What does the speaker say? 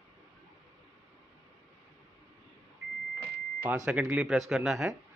5 second के लिए press करना है।